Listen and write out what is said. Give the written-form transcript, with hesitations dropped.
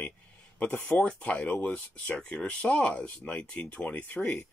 But the fourth title was Circular Saws, 1923.